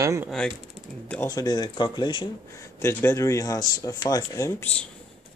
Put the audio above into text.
I also did a calculation. This battery has 5 amps.